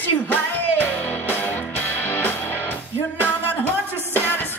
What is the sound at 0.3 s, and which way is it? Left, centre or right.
Music, left.